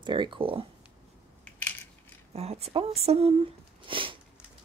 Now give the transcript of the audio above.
Very cool. That's awesome.